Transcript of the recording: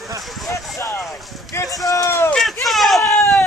Get some! Get some! Get some!